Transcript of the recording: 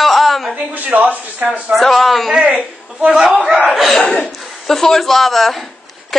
I think we should all just kind of start. Hey, the floor's like, oh god! The floor's lava.